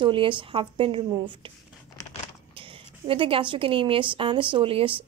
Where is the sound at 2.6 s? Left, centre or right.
Right.